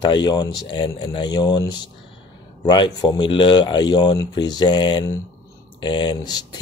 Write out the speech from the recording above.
Cations and anions. Write formula ion present and state.